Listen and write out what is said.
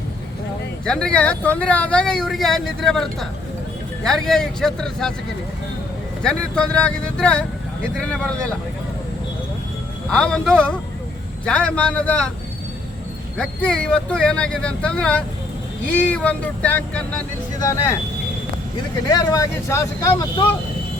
ಜನರಿಗೆ ತೊಂದರೆ ಆದಾಗ ಇವರಿಗೆ ನಿದ್ರೆ ಬರುತ್ತೆ. ಯಾರಿಗೆ? ಈ ಕ್ಷೇತ್ರದ ಶಾಸಕನಿಗೆ. ಜನರಿಗೆ ತೊಂದರೆ ಆಗಿದ್ದಿದ್ರೆ ನಿದ್ರೆನೇ ಬರೋದಿಲ್ಲ. ಆ ಒಂದು ಜಾಯಮಾನದ ವ್ಯಕ್ತಿ ಇವತ್ತು ಏನಾಗಿದೆ ಅಂತಂದ್ರೆ ಈ ಒಂದು ಟ್ಯಾಂಕನ್ನು ನಿಲ್ಲಿಸಿದ್ದಾನೆ. ಇದಕ್ಕೆ ನೇರವಾಗಿ ಶಾಸಕ ಮತ್ತು